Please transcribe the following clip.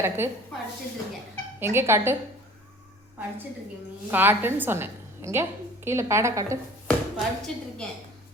எனக்கு படிச்சிட்டு இருக்கேன். எங்கே காட்டு? படிச்சிட்டு இருக்கேன். காட்டுன்னு சொன்னேன். எங்கே கீழே பேடை காட்டு. படிச்சிட்டு இருக்கேன்.